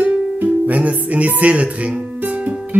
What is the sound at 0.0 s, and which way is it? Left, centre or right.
Music, right.